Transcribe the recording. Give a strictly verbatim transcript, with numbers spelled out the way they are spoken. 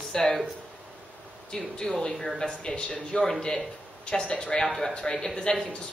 So do, do all of your investigations, urine dip, chest x-ray, abdo x-ray. If there's anything to